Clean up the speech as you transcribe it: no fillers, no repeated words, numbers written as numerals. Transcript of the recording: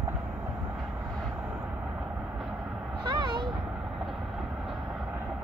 Hi.